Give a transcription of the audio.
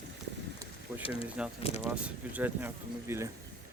Хочемо відзняти для вас бюджетні автомобілі.